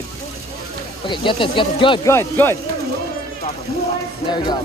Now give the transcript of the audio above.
Okay, get this, get this. Good, good, good. There we go.